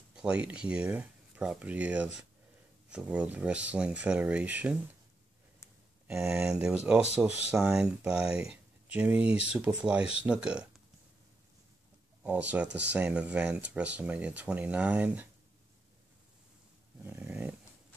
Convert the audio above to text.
Plate here, property of the World Wrestling Federation. And it was also signed by Jimmy Superfly Snuka, also at the same event, WrestleMania 29. Alright.